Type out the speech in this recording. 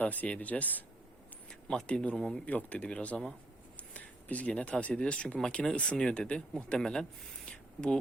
Tavsiye edeceğiz. Maddi durumum yok dedi biraz ama biz gene tavsiye edeceğiz. Çünkü makine ısınıyor dedi. Muhtemelen bu.